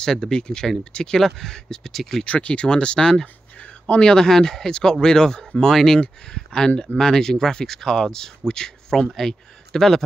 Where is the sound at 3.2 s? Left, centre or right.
Left.